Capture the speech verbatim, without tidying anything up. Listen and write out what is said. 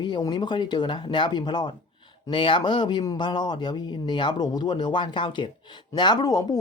พี่องค์นี้ไม่ค่อยได้เจอนะนะครับพิมพ์พระรอด นะครับเออพิมพ์พระรอดเดี๋ยวพี่นะครับหลวงปู่ทวดเนื้อว่านเก้าเจ็ดนะครับหลวงปู่